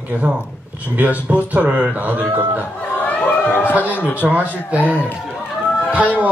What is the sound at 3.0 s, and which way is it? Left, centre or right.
Chatter, left.